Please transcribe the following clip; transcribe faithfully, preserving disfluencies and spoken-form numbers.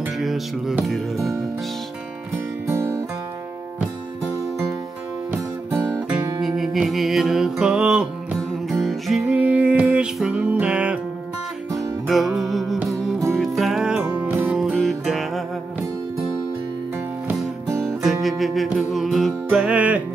Just look at us. In a hundred years from now, I know without a doubt they'll look back.